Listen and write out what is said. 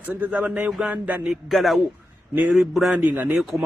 Sente z'Abannayuganda neggalawo ne rebranding nekoma.